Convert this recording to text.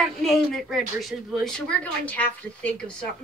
Name it Red versus Blue, so we're going to have to think of something.